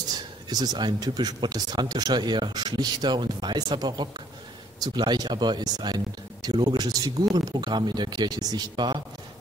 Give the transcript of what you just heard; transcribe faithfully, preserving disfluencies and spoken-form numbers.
Ist es ein typisch protestantischer, eher schlichter und weißer Barock. Zugleich aber ist ein theologisches Figurenprogramm in der Kirche sichtbar.